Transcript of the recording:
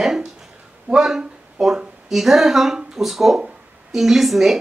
N 1, और इधर हम उसको इंग्लिश में।